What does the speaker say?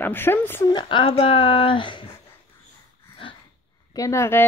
Am Schimpfen, aber generell.